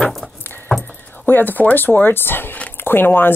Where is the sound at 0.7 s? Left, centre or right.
Centre.